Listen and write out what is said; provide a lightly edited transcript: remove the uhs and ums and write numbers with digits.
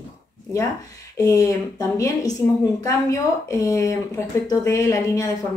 ¿Ya? También hicimos un cambio respecto de la línea de formación.